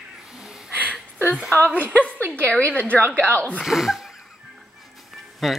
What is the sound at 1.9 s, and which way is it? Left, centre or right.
A woman's voice, left.